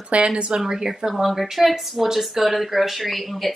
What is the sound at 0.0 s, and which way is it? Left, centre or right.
Speech, right.